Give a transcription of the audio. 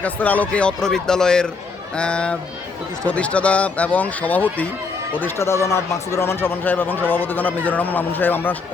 দরখাস্তের আলোকে অত্র বিদ্যালয়ের প্রতিষ্ঠাতা এবং সভাপতি, প্রতিষ্ঠাতা জনাব মাকসুদুর রহমান স্বপন সাহেব এবং সভাপতি জনাব মিজানুর রহমান মামুন সাহেব, আমরা